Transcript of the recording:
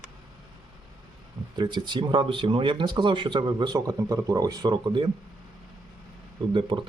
37 градусів. Ну, я б не сказав, що це висока температура. Ось 41. Тут де порти.